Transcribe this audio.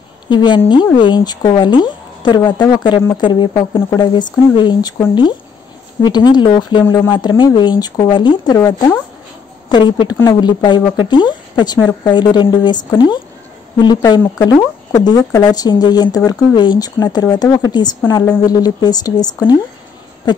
ఇవి అన్నీ వేయించుకోవాలి. తరువాత ఒక రెమ్మ కరివేపాకును కూడా వేసుకుని వేయించుకోండి. వీటిని లో ఫ్లేమ్లో మాత్రమే వేయించుకోవాలి. తరువాత తరిగి పెట్టుకున్న ఉల్లిపాయ ఒకటి, పచ్చిమిరపకాయలు 2 వేసుకుని ఉల్లిపాయ ముక్కలు కొద్దిగా కలర్ చేంజ్ అయ్యేంత వరకు వేయించుకున్న తర్వాత 1 టీ స్పూన్ అల్లం వెల్లుల్లి పేస్ట్ వేసుకుని.